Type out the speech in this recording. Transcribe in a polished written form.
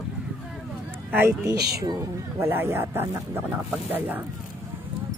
Ay, tissue. Wala yata. Anak, hindi ako nakapagdala.